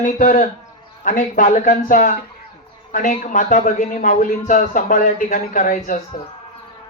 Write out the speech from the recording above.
तर अनेक बालकांचा, अनेक माता भगिनी माऊलींचा सांभाळ या ठिकाणी करायचं असतं.